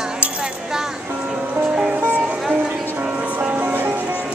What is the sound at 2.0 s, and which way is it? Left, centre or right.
Music, right.